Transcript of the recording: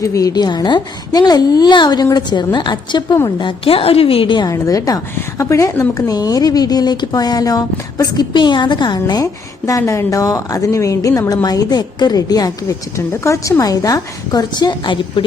ഒരു വീഡിയോ ആണ്. ഞങ്ങൾ എല്ലാവരും കൂടെ ചേർന്ന് അച്ചപ്പം ഉണ്ടാക്കിയ ഒരു വീഡിയോ ആണിത് കേട്ടോ. അപ്പോഴേ നമുക്ക് നേരെ വീഡിയോയിലേക്ക് പോയാലോ. അപ്പോൾ സ്കിപ്പ് ചെയ്യാതെ കാണണേ. ഇതാണ്ട് കണ്ടോ, അതിനു വേണ്ടി നമ്മൾ മൈദയൊക്കെ റെഡിയാക്കി വെച്ചിട്ടുണ്ട്. കുറച്ച് മൈദ, കുറച്ച് അരിപ്പൊടി.